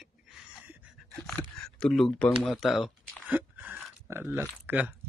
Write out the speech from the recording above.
Tulog pa ang mga tao. Alak ka.